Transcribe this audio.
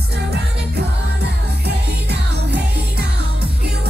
Around the corner, hey now, hey now.